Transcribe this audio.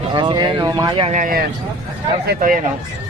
Kasi yan, oh, mga yan. Tapos ito, yan, oh.